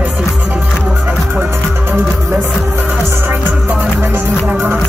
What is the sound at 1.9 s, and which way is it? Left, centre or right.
Music, right.